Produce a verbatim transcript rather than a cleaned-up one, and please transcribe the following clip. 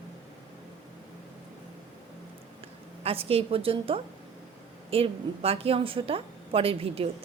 আজকে এই পর্যন্ত, এর বাকি অংশটা পরের ভিডিওতে।